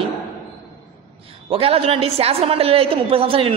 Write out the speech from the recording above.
ఒకవేళ చూడండి శాసన మండలిలో అయితే 30 సంవత్సరాలు.